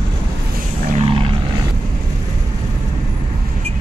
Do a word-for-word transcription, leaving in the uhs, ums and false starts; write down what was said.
(no speech)